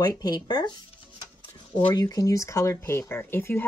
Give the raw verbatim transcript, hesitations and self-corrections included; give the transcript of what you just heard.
White paper, or you can use colored paper. If you have